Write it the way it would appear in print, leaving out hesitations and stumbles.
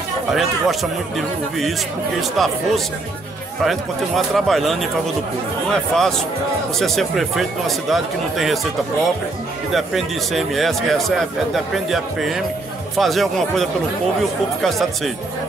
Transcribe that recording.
A gente gosta muito de ouvir isso, porque isso dá força para a gente continuar trabalhando em favor do povo. Não é fácil você ser prefeito de uma cidade que não tem receita própria, que depende de ICMS, que recebe, depende de FPM, fazer alguma coisa pelo povo e o povo ficar satisfeito.